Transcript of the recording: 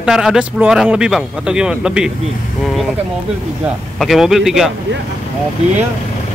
Sekitar ada 10 orang lebih, Bang, atau gimana? Lebih. Lebih. Dia pakai mobil 3. Pakai mobil 3. Mobil.